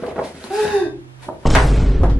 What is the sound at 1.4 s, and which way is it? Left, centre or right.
Music, centre.